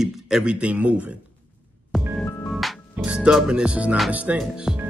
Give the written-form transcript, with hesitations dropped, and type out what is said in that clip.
Keep everything moving. Stubbornness is not a stance.